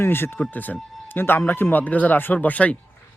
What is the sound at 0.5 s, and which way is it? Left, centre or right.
Speech, left.